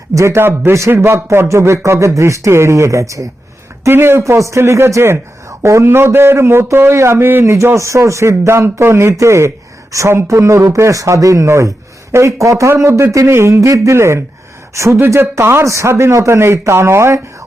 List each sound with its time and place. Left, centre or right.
0.1 s speech: right
3.8 s speech: right
4.2 s speech: right
7.5 s speech: right